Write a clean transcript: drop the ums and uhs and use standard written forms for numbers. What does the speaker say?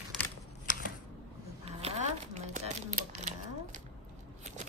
봐. 엄마 자르는 거 봐.